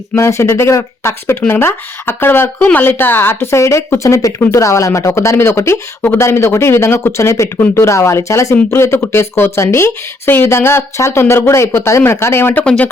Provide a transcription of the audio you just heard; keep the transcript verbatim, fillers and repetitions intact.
మన సెంటర్ దగ్గర టక్స్ పెట్టుకున్నాం కదా, అక్కడ వరకు మళ్ళీ అటు సైడే కూర్చొని పెట్టుకుంటూ రావాలన్నమాట. ఒకదాని మీద ఒకటి, ఒకదాని మీద ఒకటి ఈ విధంగా కూర్చొని పెట్టుకుంటూ రావాలి. చాలా సింపుల్ అయితే కుట్టేసుకోవచ్చు అండి. సో ఈ విధంగా చాలా తొందరగా కూడా అయిపోతుంది. మన కాడ ఏమంటే కొంచెం.